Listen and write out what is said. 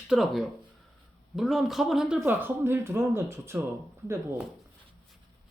싶더라고요. 물론 카본 handlebar, 카본 휠 들어가는 건 좋죠. 근데 뭐.